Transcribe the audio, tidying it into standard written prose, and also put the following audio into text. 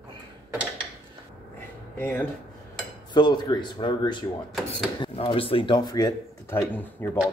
And fill it with grease, whatever grease you want. And obviously, don't forget to tighten your ball.